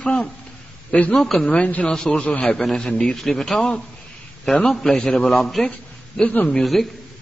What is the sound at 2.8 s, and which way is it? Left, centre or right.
Speech, centre.